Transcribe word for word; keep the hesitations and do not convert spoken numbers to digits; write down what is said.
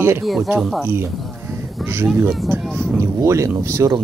Хоть он и живет в неволе, но все равно.